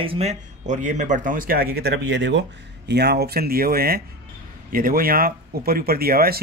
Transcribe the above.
इसमें। और ये मैं बढ़ता हूँ इसके आगे की तरफ, ये देखो यहाँ ऑप्शन दिए हुए हैं, ये देखो यहाँ ऊपर ऊपर दिया हुआ है।